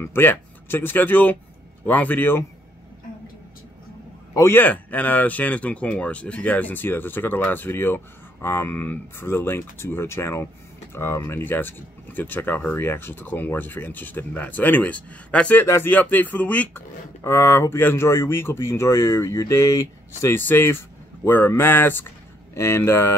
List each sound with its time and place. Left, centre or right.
0.0 s speech: left
4.5 s speech: left
15.6 s speech: left
15.9 s speech: left
17.2 s speech: left
20.3 s speech: left